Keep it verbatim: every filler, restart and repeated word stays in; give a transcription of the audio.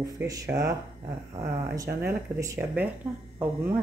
Vou fechar a, a janela que eu deixei aberta, algumas.